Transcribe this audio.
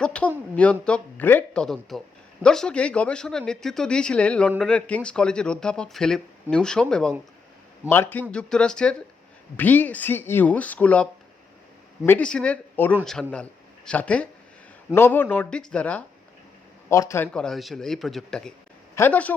প্রথম নিয়ন্ত্রক গ্রেড তদন্ত। দর্শক, এই গবেষণার নেতৃত্ব দিয়েছিলেন লন্ডনের কিংস কলেজের অধ্যাপক ফিলিপ নিউসম এবং মার্কিন যুক্তরাষ্ট্রের VCU school of মেডিসিনের অরুণ সান্যাল। সাথে নভো নর্ডিক্স দ্বারা অর্থায়ন করা হয়েছিল এই প্রজেক্টটাকে। হ্যাঁ দর্শক।